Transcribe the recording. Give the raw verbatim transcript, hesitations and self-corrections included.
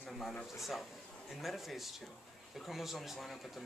And line up the cell. In metaphase two, the chromosomes line up at the